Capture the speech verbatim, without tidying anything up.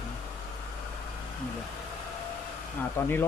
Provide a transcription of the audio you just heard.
นี่เลย อ่าตอนนี้รถ